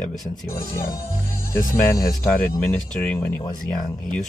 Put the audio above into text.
Ever since he was young. This man has started ministering when he was young. He used